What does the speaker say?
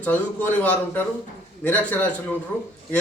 చదువుకోని వారు ఉంటారు, నిరక్షరాస్యులు ఉంటారు.